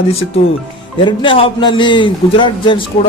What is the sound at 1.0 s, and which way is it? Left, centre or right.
A man's voice, centre.